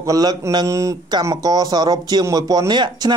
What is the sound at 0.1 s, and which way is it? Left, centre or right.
Speech, right.